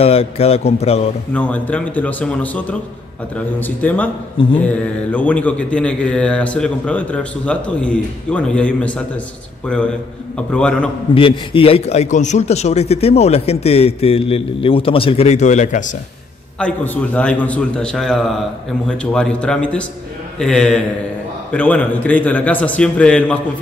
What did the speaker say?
cada comprador? No, el trámite lo hacemos nosotros a través de un sistema. Lo único que tiene que hacer el comprador es traer sus datos y bueno, y ahí me salta si se puede aprobar o no. Bien, ¿y hay consultas sobre este tema o la gente le gusta más el crédito de la casa? Hay consulta, ya hemos hecho varios trámites, pero bueno, el crédito de la casa siempre es el más confiable.